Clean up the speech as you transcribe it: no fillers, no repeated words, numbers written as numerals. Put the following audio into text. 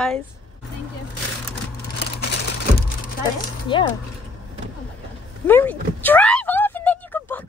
Guys. Thank you. That's, yeah. Oh my god. Mary, drive off and then you can buckle.